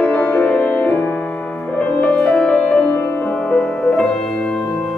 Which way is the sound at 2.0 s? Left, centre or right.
Left.